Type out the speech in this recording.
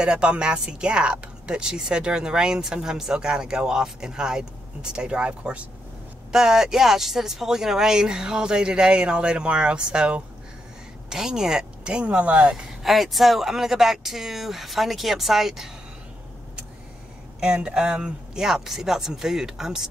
Up on Massey Gap, but she said during the rain sometimes they'll kind of go off and hide and stay dry, of course. But yeah, she said it's probably going to rain all day today and all day tomorrow, so dang it, dang my luck. All right, so I'm going to go back to find a campsite and yeah, see about some food. I'm